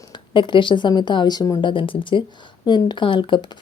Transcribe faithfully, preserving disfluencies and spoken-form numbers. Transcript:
Decoration സമയത്ത് ആവശ്യമുണ്ട്, അതനുസരിച്ച് ഞാൻ കാൽ കപ്പ്.